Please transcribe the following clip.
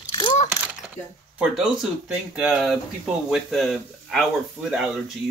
Look. For those who think people with our food allergies